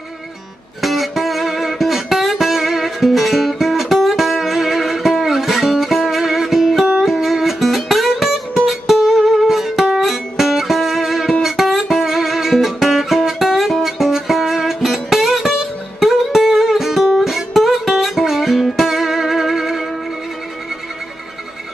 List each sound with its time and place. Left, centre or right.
0.7 s music: centre
11.4 s guitar: centre